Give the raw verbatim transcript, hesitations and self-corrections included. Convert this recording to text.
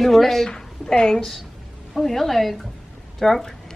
Leuk. Thanks. Oh, heel leuk. Dank.